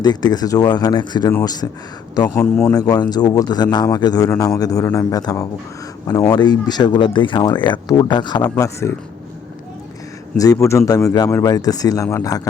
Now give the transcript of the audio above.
দেখতে গেছে যে ও এখানে অ্যাক্সিডেন্ট হচ্ছে, তখন মনে করেন যে ও বলতেছে না আমাকে ধরো না, আমাকে ধরো না, আমি ব্যথা পাবো। মানে ওর এই বিষয়গুলো দেখে আমার এতটা খারাপ লাগছে। যেই পর্যন্ত আমি গ্রামের বাড়িতে ছিলাম আর ঢাকা।